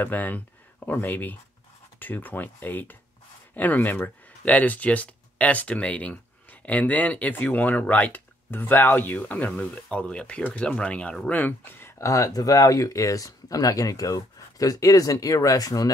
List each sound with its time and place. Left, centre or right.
0.0 s speech: left
12.0 s speech: left